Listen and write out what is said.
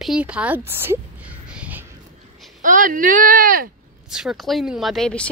Pee pads. Oh no! It's for cleaning my baby.